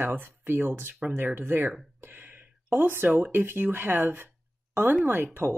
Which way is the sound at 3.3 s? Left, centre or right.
Right.